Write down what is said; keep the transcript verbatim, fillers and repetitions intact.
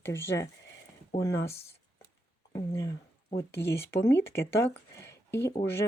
Вже у нас от є помітки, так, і вже.